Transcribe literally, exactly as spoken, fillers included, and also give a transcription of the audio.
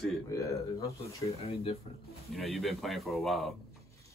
See it. Yeah, they're not supposed to treat it any different. You know, you've been playing for a while.